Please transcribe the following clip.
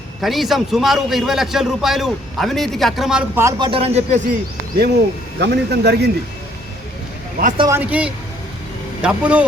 కనీసం సుమారు ఒక 20 లక్షల రూపాయలు అవినీతికి అక్రమాలకు పాల్పడ్డారని చెప్పేసి మేము గమనించడం జరిగింది. వాస్తవానికి డబ్బులు